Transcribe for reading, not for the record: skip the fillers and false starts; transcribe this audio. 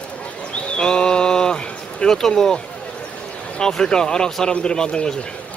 이것도 뭐 아프리카 아랍 사람들이 만든 거지.